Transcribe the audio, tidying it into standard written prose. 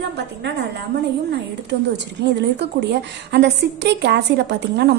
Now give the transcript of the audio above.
பார்த்தீங்கன்னா நான் லெமனையும் நான் எடுத்து வந்து வச்சுருக்கேன். இதில் இருக்கக்கூடிய அந்த சிட்ரிக் ஆசிடை பார்த்தீங்கன்னா நம்ம